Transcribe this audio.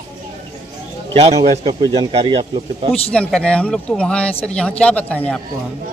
क्या होगा इसका कोई जानकारी आप लोग के पास? कुछ जानकारी नहीं, हम लोग तो वहाँ हैं सर, यहाँ क्या बताएंगे आपको हम।